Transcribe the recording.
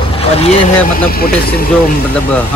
और ये है मतलब पोटेशियम जो मतलब।